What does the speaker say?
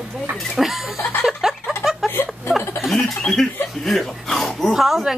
Paul's.